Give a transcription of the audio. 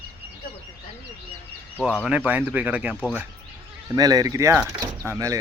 போ, அவனே பயந்து போய் கிடக்கேன். போங்க. மேலே இருக்கிறியா? ஆ, மேலே.